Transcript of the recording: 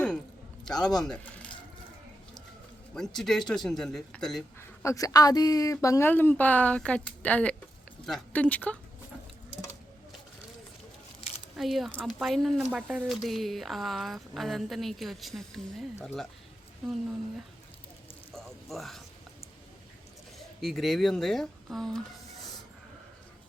చాలా బాగుంది, మంచి టేస్ట్ వచ్చింది తల్లి తల్లి. ఒకసారి అది బంగాళదుంప కట్ అదే రా. తుంచుకో. అయ్యో, ఆ పైన ఉన్న బటర్ది అదంతా నీకే వచ్చినట్టుంది. పర్లా. నూనె నూనెగా. అబ్బా. ఈ గ్రేవీ ఉంది. ఆ.